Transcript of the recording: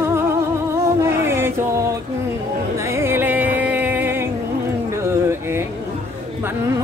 Ngay chột ngay lên đời.